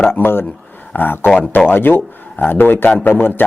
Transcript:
ประเมิน ก่อนต่ออายุโดยการประเมินจา